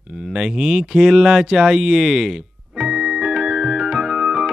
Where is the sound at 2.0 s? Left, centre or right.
Centre.